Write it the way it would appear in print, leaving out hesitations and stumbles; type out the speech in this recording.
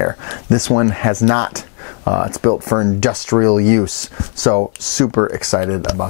This one has not. It's built for industrial use, so super excited about